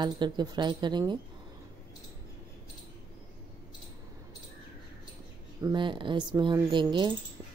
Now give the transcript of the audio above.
डाल करके फ्राई करेंगे। मैं इसमें हम देंगे।